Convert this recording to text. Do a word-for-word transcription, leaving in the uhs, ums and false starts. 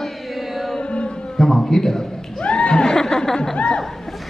Come on, keep it up, guys.